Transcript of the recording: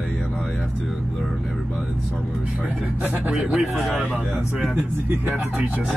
And I have to learn everybody the song we were trying to. We forgot about that, so you have to teach us.